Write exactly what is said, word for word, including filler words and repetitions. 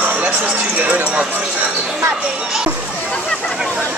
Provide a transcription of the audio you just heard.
Unless there's two there. Might be.